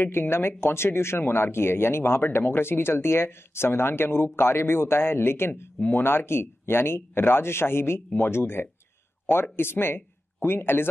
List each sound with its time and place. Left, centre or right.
0.0 s speech: left